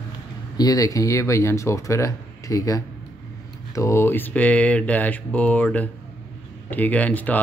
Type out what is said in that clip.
ये देखें, ये भाईजान सॉफ्टवेयर है, ठीक है। तो इस पर डैशबोर्ड, ठीक है, इंस्टॉल।